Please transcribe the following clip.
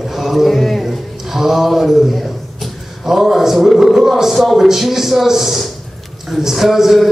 Hallelujah. Hallelujah. All right, so we're going to start with Jesus and his cousin.